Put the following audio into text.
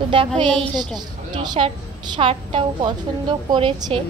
তো দেখো এই টি শার্টটাও পছন্দ করেছে।